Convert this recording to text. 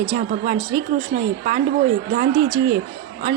જ્યાં ભગવાન શ્રી કૃષ્ણએ, પાંડવોએ, ગાંધીજીએ.